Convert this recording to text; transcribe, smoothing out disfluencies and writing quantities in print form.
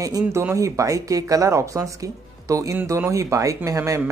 इन दोनों ही बाइक के colour options की, तो इन दोनों ही बाइक में हमें।